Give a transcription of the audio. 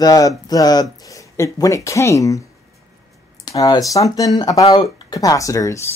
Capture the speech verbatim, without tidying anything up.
The, the, it, when it came, uh, something about capacitors.